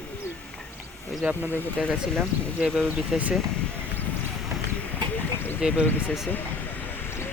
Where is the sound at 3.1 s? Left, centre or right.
Centre.